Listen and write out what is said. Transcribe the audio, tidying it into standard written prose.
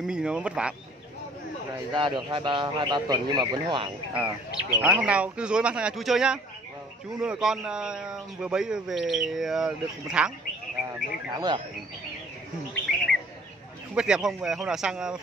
Mi nó vất vả. Này ra được 2-3 tuần nhưng mà vẫn hoảng. À. Hôm nào cứ dối mang sang nhà chú chơi nhá. Vâng. Chú nuôi con vừa bấy về được một tháng. À, mấy tháng rồi à? Không biết đẹp không, hôm nào sang.